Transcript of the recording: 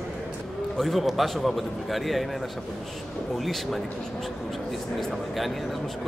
Ο Ιβο Παπάσοφ από την Βουλγαρία είναι ένας από τους πολύ σημαντικούς μουσικούς αυτή τη στιγμή στα Βαλκάνια, ένας μουσικός.